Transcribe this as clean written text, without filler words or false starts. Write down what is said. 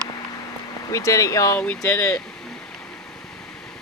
We did it, y'all. We did it.